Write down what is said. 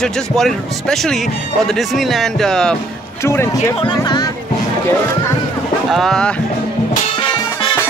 Just bought it specially for the Disneyland tour and trip. Okay.